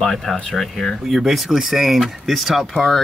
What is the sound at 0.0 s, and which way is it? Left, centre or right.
Speech, centre.